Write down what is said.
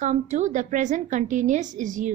Come to, the present continuous is used.